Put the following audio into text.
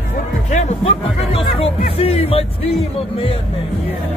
Flip the camera, flip the video scope to see my team of madmen. Yeah.